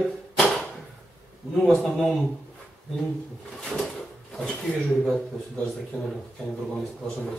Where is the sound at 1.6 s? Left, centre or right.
Centre.